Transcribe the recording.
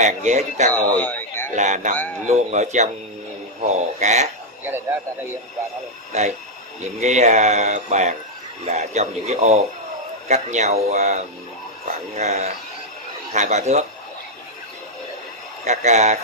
Bàn ghế chúng ta ngồi là nằm luôn ở trong hồ cá. Đây, những cái bàn là trong những cái ô cách nhau khoảng 2-3 thước. Các